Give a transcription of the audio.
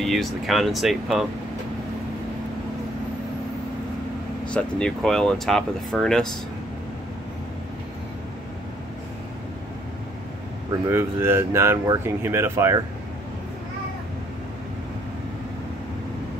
Use the condensate pump. Set the new coil on top of the furnace. Remove the non-working humidifier.